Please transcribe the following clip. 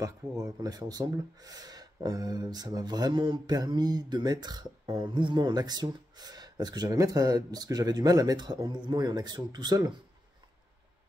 Parcours qu'on a fait ensemble. Ça m'a vraiment permis de mettre en mouvement, en action, ce que j'avais du mal à mettre en mouvement et en action tout seul.